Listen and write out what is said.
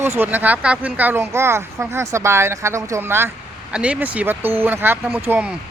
สุดนะครับก้าวขึ้นก้าวลงก็ค่อนข้างสบายนะครับท่านผู้ชมนะ อันนี้เป็น4ประตูนะครับท่านผู้ชม